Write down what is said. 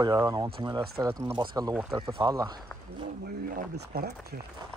Göra någonting med det stället om de bara ska låta det förfalla. Ja, de har ju arbetsbaracker.